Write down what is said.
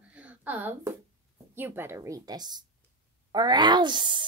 of You Better Read This or Else.